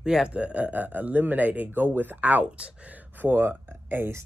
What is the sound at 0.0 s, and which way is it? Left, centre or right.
Speech, centre.